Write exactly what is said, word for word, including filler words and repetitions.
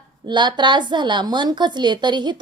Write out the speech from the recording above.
ला त्रास झाला, मन खचले तरीही.